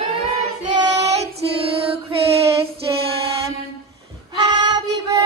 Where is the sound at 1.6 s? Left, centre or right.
Centre.